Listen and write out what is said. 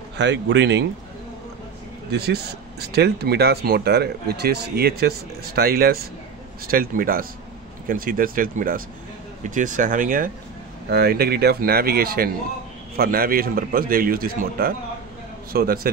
Hi, good evening. This is Stealth Midas motor, which is EHS Stylus Stealth Midas. You can see the Stealth Midas, which is having a integrity of navigation. For navigation purpose, they will use this motor. So that's the